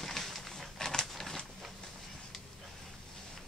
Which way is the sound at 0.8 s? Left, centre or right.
Centre.